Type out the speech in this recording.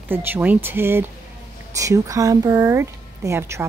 The jointed toucan bird. They have